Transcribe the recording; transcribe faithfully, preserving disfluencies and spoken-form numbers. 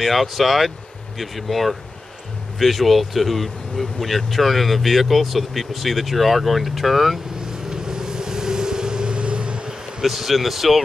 The outside gives you more visual to who when you're turning a vehicle, so that people see that you are going to turn. This is in the silver.